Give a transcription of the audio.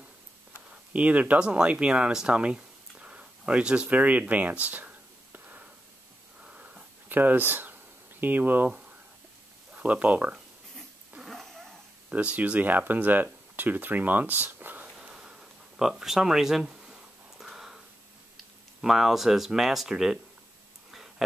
He either doesn't like being on his tummy, or he's just very advanced, because he will flip over. This usually happens at 2 to 3 months, but for some reason, Miles has mastered it.